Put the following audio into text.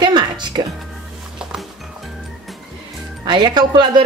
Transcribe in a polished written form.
Matemática. Aí a calculadora